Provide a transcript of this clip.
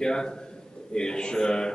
És.